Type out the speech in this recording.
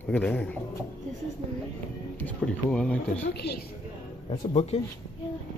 Look at that. This is nice. It's pretty cool. I like this. Bookcase. That's a bookcase? Yeah.